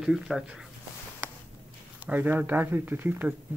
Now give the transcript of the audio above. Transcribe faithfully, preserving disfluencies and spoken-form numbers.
Toothbrush. Right there, that is the toothbrush.